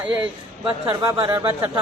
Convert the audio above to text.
এই বাচ্চার বাবার আর বাচ্চাটা।